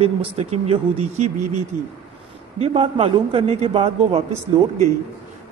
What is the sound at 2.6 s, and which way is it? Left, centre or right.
Speech, right.